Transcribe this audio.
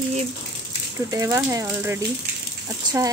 ये टूटे हुआ है ऑलरेडी, अच्छा है।